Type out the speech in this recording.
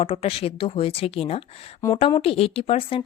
মটরটা সেদ্ধ হয়েছে কিনা। মোটামুটি 80%